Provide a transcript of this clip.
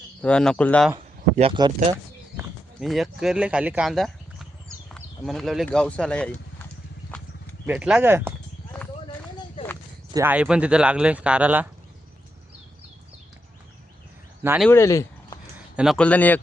तेव्हा नकुलदा या करत, मी एक करले खाली कांदा म्हणून लावले गावसाला. आई भेटला का ते? आई पण तिथे लागले काराला. नाणी कुठे आली? नकुलदानी एक.